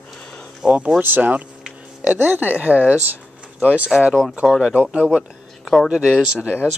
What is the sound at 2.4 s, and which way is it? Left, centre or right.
Speech, left.